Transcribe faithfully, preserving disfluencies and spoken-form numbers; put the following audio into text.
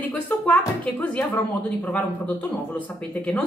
Di questo qua, perché così avrò modo di provare un prodotto nuovo. Lo sapete che non